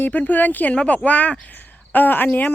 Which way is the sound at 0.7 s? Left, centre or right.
Left.